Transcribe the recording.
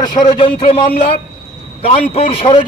ষড়যন্ত্র মামলা, কানপুর।